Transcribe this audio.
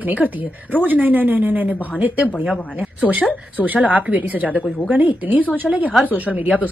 नहीं करती है। रोज नए नए नए नए नए नए बहाने, इतने बढ़िया बहाने। सोशल सोशल आपकी बेटी से ज्यादा कोई होगा नहीं, इतनी सोशल है कि हर सोशल मीडिया पे।